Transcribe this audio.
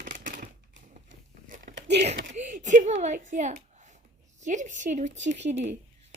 Tipe bak ya. Yerim senin o tipini.